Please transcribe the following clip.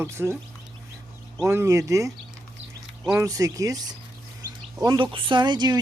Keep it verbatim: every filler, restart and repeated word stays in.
altı, on yedi, on sekiz, on dokuz tane.